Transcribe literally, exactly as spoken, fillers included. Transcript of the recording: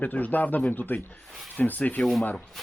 To już dawno bym tutaj w tym syfie umarł.